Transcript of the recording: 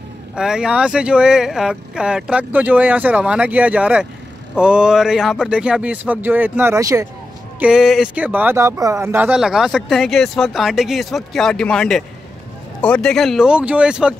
यहाँ से जो है ट्रक को जो है यहाँ से रवाना किया जा रहा है। और यहाँ पर देखें अभी इस वक्त जो है इतना रश है कि इसके बाद आप अंदाज़ा लगा सकते हैं कि इस वक्त आटे की इस वक्त क्या डिमांड है। और देखें लोग जो है इस वक्त।